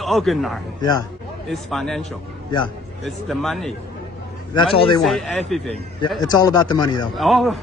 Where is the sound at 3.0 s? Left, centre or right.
Centre.